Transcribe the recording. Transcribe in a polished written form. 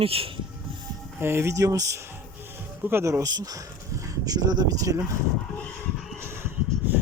Videomuz bu kadar olsun. Şurada da bitirelim.